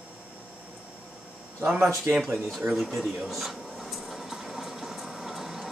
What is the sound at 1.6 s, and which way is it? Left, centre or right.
Speech, right.